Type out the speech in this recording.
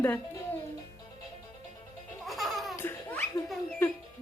De.